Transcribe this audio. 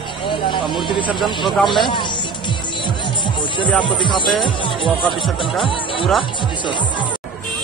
मूर्ति विसर्जन प्रोग्राम में। तो चलिए आपको दिखाते हैं गोवा का विसर्जन का पूरा एपिसोड।